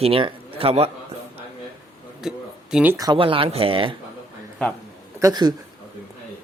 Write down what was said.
ทีเนี้ยคำว่า ทีนี้คำว่าล้างแผล ครับ ก็คือ เขาถึงให้